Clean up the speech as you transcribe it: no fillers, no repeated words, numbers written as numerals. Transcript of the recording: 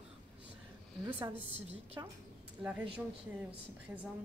Le service civique, la région qui est aussi présente.